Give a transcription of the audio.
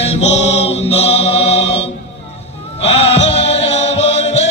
El mundo para volver.